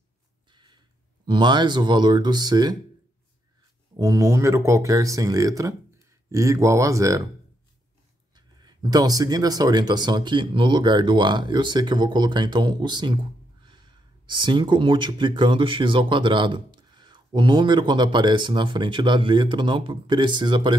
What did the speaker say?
Mais o valor do c, um número qualquer sem letra, e igual a zero. Então, seguindo essa orientação aqui, no lugar do a, eu sei que eu vou colocar então o 5. 5 multiplicando x ao quadrado. O número, quando aparece na frente da letra, não precisa aparecer.